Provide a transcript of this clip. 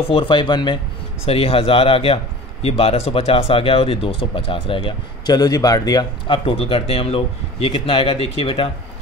451 में। सर ये 1000 आ गया, ये 1250 आ गया और ये 250 रह गया। चलो जी बांट दिया। अब टोटल करते हैं हम लोग। ये कितना आएगा देखिए बेटा।